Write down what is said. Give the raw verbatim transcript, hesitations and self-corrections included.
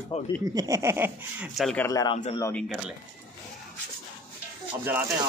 Vlogging चल कर ले, आराम से व्लॉगिंग कर ले। अब जलाते हैं।